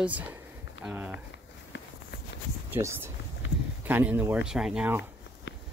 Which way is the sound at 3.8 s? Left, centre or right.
Centre.